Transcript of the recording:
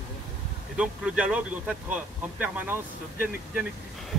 Et donc le dialogue doit être en permanence bien, bien explicité.